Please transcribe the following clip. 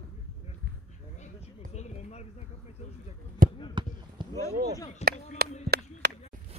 Oğlum onlar bizden kapmaya çalışmayacak. Bravo.